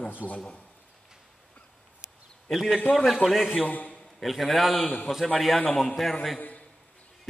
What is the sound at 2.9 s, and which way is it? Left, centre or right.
Speech, centre.